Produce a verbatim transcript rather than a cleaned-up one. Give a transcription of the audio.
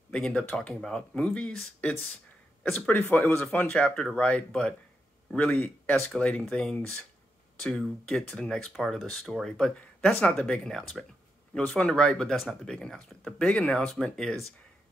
They end up talking about movies. It's, it's a pretty fun, it was a fun chapter to write, but really escalating things to get to the next part of the story. But that's not the big announcement. It was fun to write, but that's not the big announcement. The big announcement is